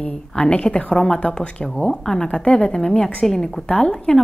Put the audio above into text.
Αν έχετε χρώματα όπως και εγώ, ανακατεύετε με μία ξύλινη κουτάλα για να